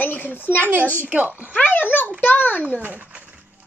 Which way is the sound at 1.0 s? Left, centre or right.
Right.